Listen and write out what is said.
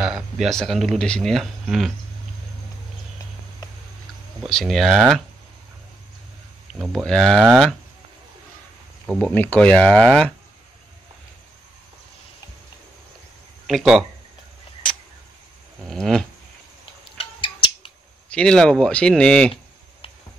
Biasakan dulu di sini ya. Bobok sini ya. Bobok ya. Bobok Miko ya. Miko. Sinilah bobok sini.